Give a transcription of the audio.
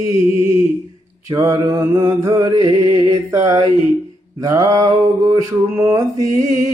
চরণ ধরে তাই দাও গো সুমতি।